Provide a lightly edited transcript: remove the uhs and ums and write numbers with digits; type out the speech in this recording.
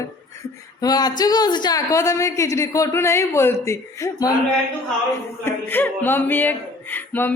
સાચું કહું છું, ચાખો તમે ખીચડી, ખોટું નહીં બોલતી. મમ્મી.